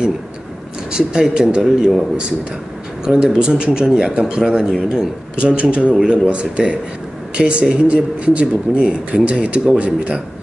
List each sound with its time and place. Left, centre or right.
0.9 s speech: centre
3.1 s speech: centre